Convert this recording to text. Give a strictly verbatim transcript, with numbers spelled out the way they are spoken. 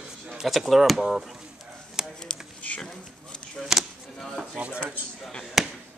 That's a Glitter Burb. Sure. Mob effects? Yeah.